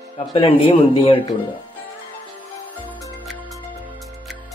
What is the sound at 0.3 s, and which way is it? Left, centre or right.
Speech, left.